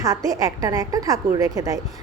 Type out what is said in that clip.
হাতে একটা না একটা ঠাকুর রেখে দেয়।